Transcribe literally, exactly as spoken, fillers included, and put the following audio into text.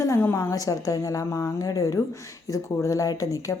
അങ്ങ് മാങ്ങ ചേർത്ത് കഴിഞ്ഞാൽ ആ മാങ്ങയുടെ ഒരു ഇത് കൂടുതലായിട്ട് നിൽക്കും.